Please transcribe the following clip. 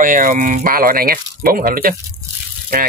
Ba loại này nha, bốn loại luôn chứ.